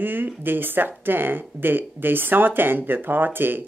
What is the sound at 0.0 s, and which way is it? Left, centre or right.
Speech, right.